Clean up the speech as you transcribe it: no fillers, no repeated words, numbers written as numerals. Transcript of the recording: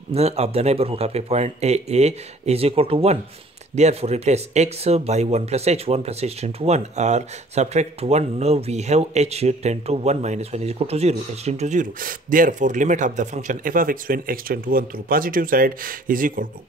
of the neighborhood of a point A is equal to 1. Therefore, replace x by 1 plus h, 1 plus h tend to 1, or subtract 1, we have h tend to 1 minus 1 is equal to 0, h tend to 0. Therefore, limit of the function f of x when x tend to 1 through positive side is equal to